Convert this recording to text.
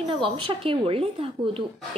ನಿನ್ನ ವಂಶಕ್ಕೆ ಒಳ್ಳೆಯದಾಗುವುದು.